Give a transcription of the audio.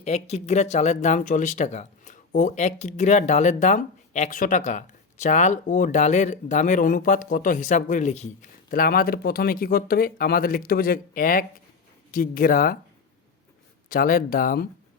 1 কিগ্রা চালের দাম 40 টাকা ও 1 কিগ্রা ডালের দাম 100 টাকা। চাল ও ডালের দামের অনুপাত কত হিসাব করে লিখি। তাহলে আমাদের প্রথমে কি করতে হবে? আমাদের লিখতে হবে যে 1 কিগ্রা চালের দাম।